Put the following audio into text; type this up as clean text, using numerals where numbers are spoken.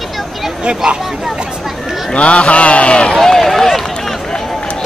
Ajá.